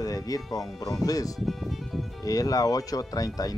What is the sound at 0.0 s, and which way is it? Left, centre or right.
Speech, left.